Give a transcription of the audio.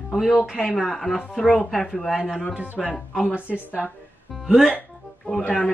And we all came out and I threw up everywhere, and then I just went on my sister, all down.